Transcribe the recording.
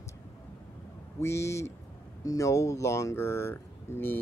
We no longer need.